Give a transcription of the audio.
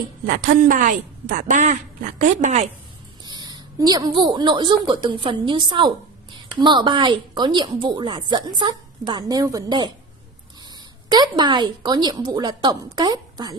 là thân bài và 3 là kết bài. Nhiệm vụ nội dung của từng phần như sau. Mở bài có nhiệm vụ là dẫn dắt và nêu vấn đề. Kết bài có nhiệm vụ là tổng kết và.